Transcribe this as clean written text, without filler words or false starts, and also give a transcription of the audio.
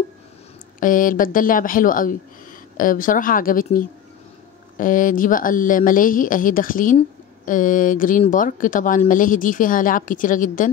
البدال لعبة حلوة قوي، بصراحة عجبتني. دي بقى الملاهي اهي داخلين جرين بارك. طبعا الملاهي دي فيها لعب كتيرة جدا.